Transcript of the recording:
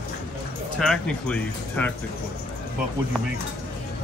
Technically, but would you make it?